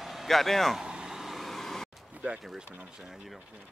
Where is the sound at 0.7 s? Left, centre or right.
Centre.